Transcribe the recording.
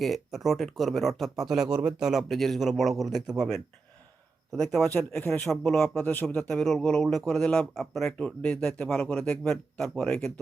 Rotate করবেন, অর্থাৎ পাতলা করবেন, তাহলে আপনি জিনিসগুলো বড় করে দেখতে পাবেন। তো দেখতে পাচ্ছেন এখানে সবগুলো আপনাদের সুবিধার্থে আমি রোলগুলো উল্লেখ করে দিলাম, আপনারা একটু নিজ দায়িত্বে ভালো করে দেখবেন, তারপরে কিন্তু।